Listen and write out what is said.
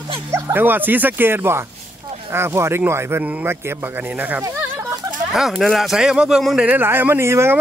จังหวัดศรีสะเกษบ่ พ่อเด็กหน่อยเพิ่นมาเก็บบักอันนี้นะครับ เอ้า นั่นล่ะ ใส่เอามาเบิ่ง มึงได้หลายๆ เอามานี่เบิ่ง เอา